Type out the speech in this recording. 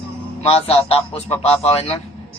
Masa, tapos papapawin lang.